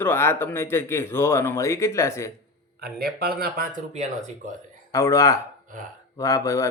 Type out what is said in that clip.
મિત્રો, આ તમને અત્યારે ક્યાંય જોવા ન મળે. એ કેટલા છે? આ નેપાળના 5 રૂપિયાનો સિક્કો છે. આવડો આ? હા. વાહ ભાઈ વાહ.